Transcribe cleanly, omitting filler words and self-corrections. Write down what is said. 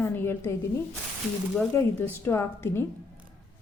ನಾನು ಹೇಳ್ತಾ ಇದ್ದೀನಿ. ಇವಾಗ ಇದಷ್ಟು ಹಾಕ್ತೀನಿ.